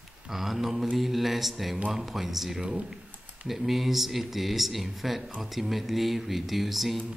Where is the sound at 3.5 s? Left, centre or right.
Centre.